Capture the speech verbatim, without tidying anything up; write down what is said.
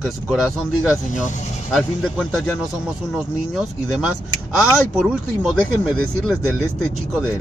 Que su corazón diga, señor. Al fin de cuentas ya no somos unos niños y demás. Ay, por último, déjenme decirles del este chico del